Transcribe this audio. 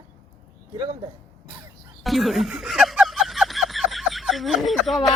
কিরকম দেয়? তুমি কবা।